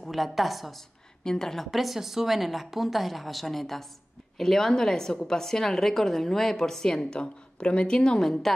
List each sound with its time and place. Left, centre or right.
0.0 s a woman's voice: centre
1.2 s a woman's voice: centre